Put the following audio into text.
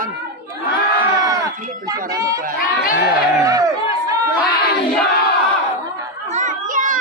Cilik bersuara. Iya.